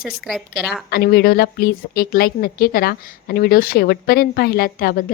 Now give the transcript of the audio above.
Subscribe करा आणि व्हिडिओला प्लीज एक लाईक नक्की करा आणि व्हिडिओ शेवटपर्यंत पाहिलात त्याबद्दल.